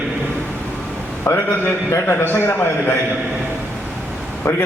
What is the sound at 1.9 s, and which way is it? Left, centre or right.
Speech, left.